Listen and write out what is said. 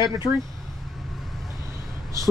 Cabinetry.